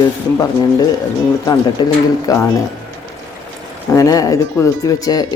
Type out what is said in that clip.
വീഡിയോസിലും പറഞ്ഞിട്ടുണ്ട്. അത് നിങ്ങൾ കണ്ടിട്ടില്ലെങ്കിൽ കാണുക. അങ്ങനെ ഇത് കുതിർത്തി വെച്ച.